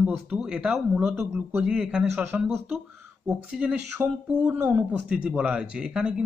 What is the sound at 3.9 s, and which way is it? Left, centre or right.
Speech, right.